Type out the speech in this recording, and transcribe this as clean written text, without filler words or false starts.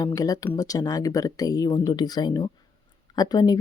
ನಮಗೆಲ್ಲ ತುಂಬ ಚೆನ್ನಾಗಿ ಬರುತ್ತೆ ಈ ಒಂದು ಡಿಸೈನು. ಅಥವಾ ನೀವು.